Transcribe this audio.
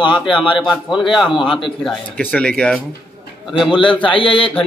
वहाँ पे हमारे पास फोन गया, हम वहाँ पे फिर आए हैं। किससे लेके आए हो? अभी एम्बुलेंस आई है, एक घंटे।